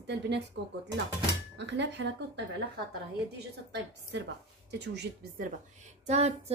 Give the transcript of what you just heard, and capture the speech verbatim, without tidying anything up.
البنات الكوكوط، لا نخليها بحال هكا وطيب على خاطرها، هي déjà تطيب بالزربه، تتوجد بالزربه. تا.